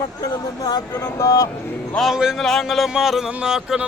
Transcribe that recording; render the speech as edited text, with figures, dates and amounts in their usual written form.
മക്കളെ നന്നാക്കണല്ല. അല്ലാഹു ഞങ്ങൾ ആങ്ങളമാർ നന്നാക്കണം.